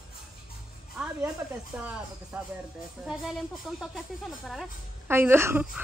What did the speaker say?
Ah, bien, porque está verde. O sea, dale un poco un toque así solo para ver. Ay, no.